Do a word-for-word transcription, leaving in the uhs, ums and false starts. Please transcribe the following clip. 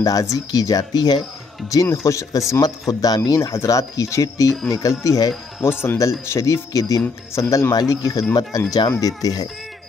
अंदाज़ी की जाती है। जिन खुशकिस्मत खुद्दामीन हज़रात की चिट्ठी निकलती है वो संदल शरीफ के दिन संदल माली की खिदमत अंजाम देते हैं।